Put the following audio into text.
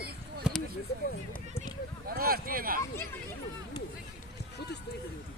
Хорош, Дима! Що ти стоїш?